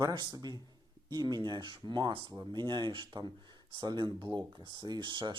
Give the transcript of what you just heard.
Береш собі і міняєш масло, міняєш там салінблоки, ще.